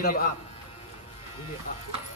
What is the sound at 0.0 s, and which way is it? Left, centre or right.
Speech, left.